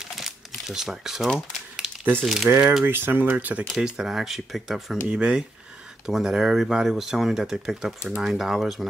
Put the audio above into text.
Just like so. This is very similar to the case that I actually picked up from eBay. The one that everybody was telling me that they picked up for $9 when